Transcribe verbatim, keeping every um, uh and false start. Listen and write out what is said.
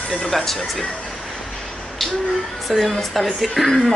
Je drugačiji od svih. Sad idemo staviti.